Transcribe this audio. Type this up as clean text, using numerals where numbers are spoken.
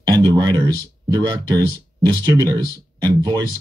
And the writers, directors, distributors, and voice